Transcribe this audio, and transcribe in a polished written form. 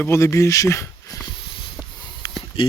Були більші.